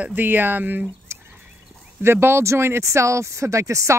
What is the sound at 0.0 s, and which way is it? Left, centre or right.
Speech, right.